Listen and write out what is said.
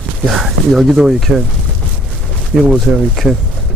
야, 여기도 이렇게, 이거 보세요. 이렇게.